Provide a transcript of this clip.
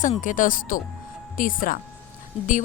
संकेत असतो. तिसरा.